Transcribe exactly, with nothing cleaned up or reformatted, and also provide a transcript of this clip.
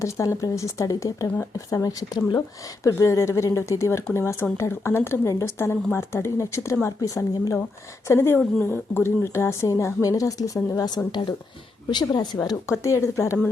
స్థానంలో ప్రవేశిస్తాడు. ఇదే నక్షత్రంలో ఫిబ్రవరి ఇరవై రెండవ తేదీ వరకు నివాసం ఉంటాడు. అనంతరం రెండో స్థానానికి మారుతాడు. ఈ నక్షత్ర మార్పు ఈ సమయంలో శనిదేవుడు గురి రాశి అయిన మీనరాశిలో నివాసం ఉంటాడు. వృషభ రాశి వారు కొత్త ఏడాది ప్రారంభంలో.